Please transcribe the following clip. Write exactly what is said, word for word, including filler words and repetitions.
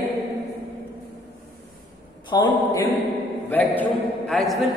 Found in vacuum as well.